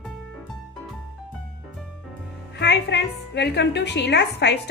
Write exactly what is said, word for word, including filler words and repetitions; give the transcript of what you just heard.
Hi friends, welcome to Sheela's five.